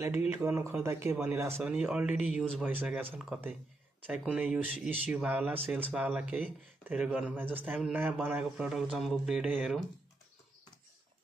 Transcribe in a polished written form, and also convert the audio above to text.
यसलाई डिलिट गर्न खोज्दा के भनिरहेको छ भने यो अलरेडी युज भइसकेका छन् कतै, चाहे कुनै इस्यु भयो होला, सेल्स भयो होला, केही त्यसले गर्नु भयो। जस्तै हामी नयाँ बनाएको प्रडक्ट जम्बो ब्रेडै हेरौँ।